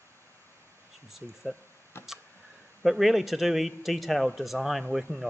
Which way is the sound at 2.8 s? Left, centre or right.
Centre.